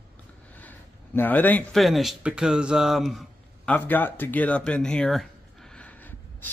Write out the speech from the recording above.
Now it ain't finished because I've got to get up in here.